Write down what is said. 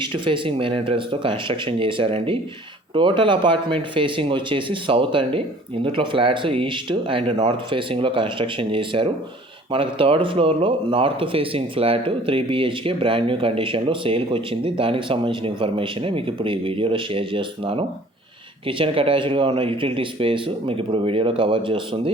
East facing main ఎంట్రన్స్తో construction చేశారండి. Total apartment facing వచ్చేసి south అండి. ఇందులో flats east and north ఫేసింగ్లో కన్స్ట్రక్షన్ చేశారు. మనకు థర్డ్ ఫ్లోర్లో north facing flat 3 BHK brand new కండిషన్లో సేల్కి వచ్చింది. దానికి సంబంధించిన ఇన్ఫర్మేషనే మీకు ఇప్పుడు ఈ వీడియోలో షేర్ చేస్తున్నాను. కిచెన్కి అటాచ్డ్గా ఉన్న యూటిలిటీ స్పేస్ మీకు ఇప్పుడు వీడియోలో కవర్ చేస్తుంది.